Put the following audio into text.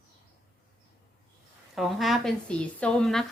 ท้องผ้าเป็นสีส้มนะคะ